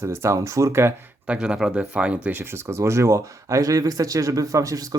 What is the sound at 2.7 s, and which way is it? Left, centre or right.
Speech, right.